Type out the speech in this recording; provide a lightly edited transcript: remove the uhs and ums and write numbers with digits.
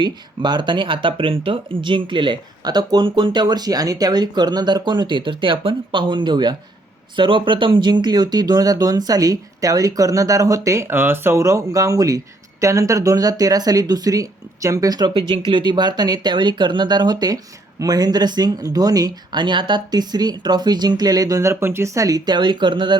भारताने आतापर्यंत जिंकलेले आहे. आता कोणकोणत्या वर्षी आणि त्यावेळी कर्णधार कोण होते, तर ते आपण पाहून घेऊया. सर्वप्रथम जिंकली होती 2002 साली, त्यावेळी कर्णधार होते सौरव गांगुली. त्यानंतर 2013 साली दुसरी चॅम्पियन्स ट्रॉफी जिंकली होती भारताने, त्यावेळी कर्णधार होते महेंद्रसिंग धोनी. आणि आता तिसरी ट्रॉफी जिंकलेली आहे 2025 साली, त्यावेळी कर्णधार.